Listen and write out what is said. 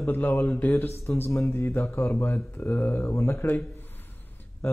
بدلول ډیر ستونزمن دي، دا کار باید ونه کړئ.